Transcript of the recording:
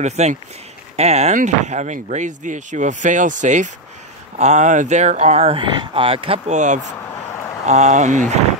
Of thing. And having raised the issue of failsafe, there are a couple of